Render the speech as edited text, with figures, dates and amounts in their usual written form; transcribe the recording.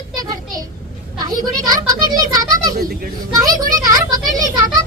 घडते. काही गुन्हेगार पकडले जातातही, काही गुन्हेगार पकडले जातात.